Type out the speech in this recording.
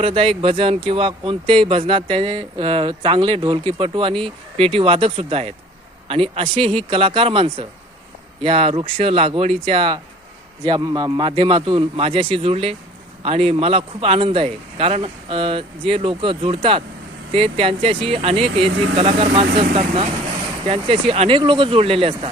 सांप्रदायिक भजन किंवा कोणत्याही भजनात त्याने चांगले ढोलकीपटू आणि पेटीवादकसुद्धा आहेत. आणि असे ही कलाकार माणसं या वृक्ष लागवडीच्या ज्या माध्यमातून माझ्याशी जुळले आणि मला खूप आनंद आहे, कारण जे लोक जुळतात ते त्यांच्याशी अनेक, हे जी कलाकार माणसं असतात ना, त्यांच्याशी अनेक लोक जोडलेले असतात.